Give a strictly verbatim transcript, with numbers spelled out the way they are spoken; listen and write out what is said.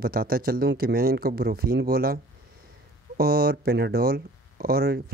बताता चल दूँ कि मैंने इनको ब्रोफिन बोला और पेनाडोल और।